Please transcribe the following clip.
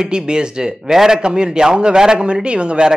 Based, வேற community, அவங்க வேற கம்யூனிட்டி, இவங்க வேற.